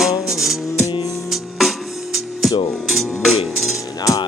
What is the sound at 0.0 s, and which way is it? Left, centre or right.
Music, centre.